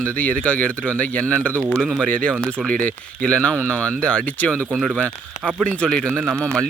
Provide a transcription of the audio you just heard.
வந்தது, எதுக்காக எடுத்துகிட்டு வந்த, என்னன்றது ஒழுங்கு மரியாதையாக வந்து சொல்லிவிடு, இல்லைன்னா உன்னை வந்து அடிச்சே வந்து கொன்னுடுவேன் அப்படின்னு சொல்லிட்டு வந்து நம்ம மல்லி.